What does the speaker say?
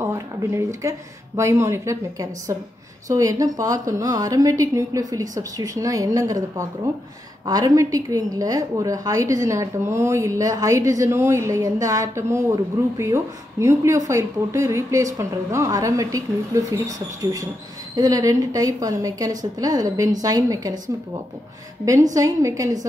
அப்படின்னு எழுதியிருக்க bimolecular mechanism. So என்ன பார்த்தோம்னா, அரோமேட்டிக் நியூக்ளியோஃபிலிக் சப்ஸ்டியூஷன்னா என்னங்கிறத பார்க்குறோம். அரோமேட்டிக் ரிங்கில் ஒரு ஹைட்ரஜன் ஆட்டமோ இல்லை ஹைட்ரஜனோ இல்லை எந்த ஆட்டமோ ஒரு குரூப்பையோ நியூக்ளியோஃபைல் போட்டு ரீப்ளேஸ் பண்ணுறது தான் aromatic nucleophilic substitution. இதில் ரெண்டு டைப் அந்த மெக்கானிசத்தில், அதில் பென்சைன் மெக்கானிசம் இப்போ பார்ப்போம். Benzene mechanism.